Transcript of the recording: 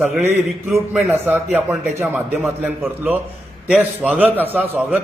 सगळी रिक्रुटमेंट आसा ती आपण त्याच्या माध्यमांतल्यान करतलो. ते स्वागत आसा, स्वागत.